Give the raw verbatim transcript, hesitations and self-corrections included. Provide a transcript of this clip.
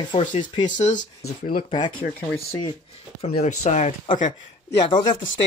Reinforce these pieces. If we look back here, can we see from the other side? Okay, yeah, those have to stay.